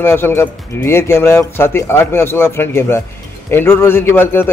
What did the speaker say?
Megapixel का rear camera है, साथ ही 8 मेगापिक्सल का फ्रंट कैमरा है। एंड्रॉइड वर्जन की बात करें तो।